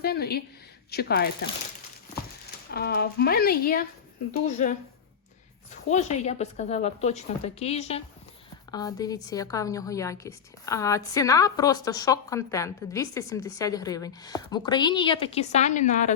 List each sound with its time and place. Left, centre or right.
0.0 s a woman's voice: left
2.6 s speech: left
5.9 s a woman's voice: left